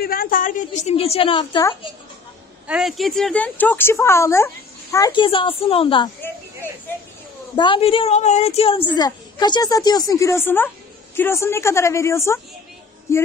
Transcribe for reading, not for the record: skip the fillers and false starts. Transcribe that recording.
Ben tarif etmiştim geçen hafta. Evet, getirdim. Çok şifalı. Herkes alsın ondan. Ben biliyorum ama öğretiyorum size. Kaça satıyorsun kilosunu? Kilosunu ne kadara veriyorsun?